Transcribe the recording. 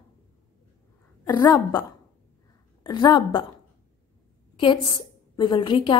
Rub, rub. Kids, we will recap.